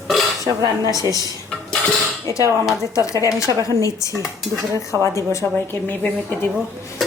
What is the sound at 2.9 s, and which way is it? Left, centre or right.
Speech, left.